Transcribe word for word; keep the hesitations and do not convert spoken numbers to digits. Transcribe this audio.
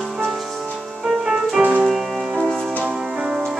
(no speech)